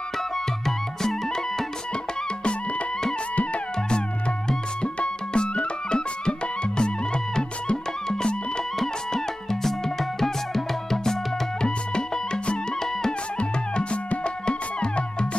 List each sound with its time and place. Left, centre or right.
0.7 s music: centre
4.5 s music: left
8.7 s music: centre
11.6 s music: left